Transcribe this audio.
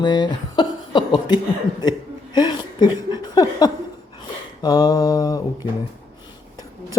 어디 있는데? 아, 웃기네.